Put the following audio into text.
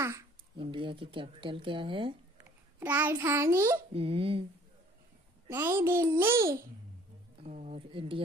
India की capital क्या है? राजधानी नई दिल्ली। और इंडिया।